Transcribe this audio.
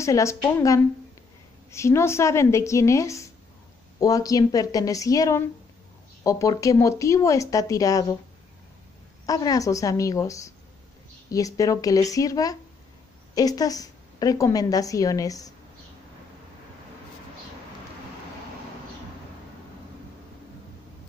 Se las pongan si no saben de quién es o a quién pertenecieron o por qué motivo está tirado. Abrazos, amigos, y espero que les sirva estas recomendaciones.